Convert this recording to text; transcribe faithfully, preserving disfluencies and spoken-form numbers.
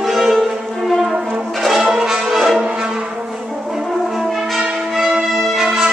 (no speech)